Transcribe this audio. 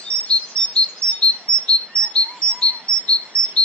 (no speech)